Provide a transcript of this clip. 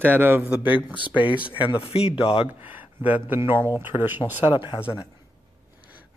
Instead of the big space and the feed dog that the normal traditional setup has in it.